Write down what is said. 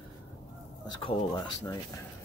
It was cold last night.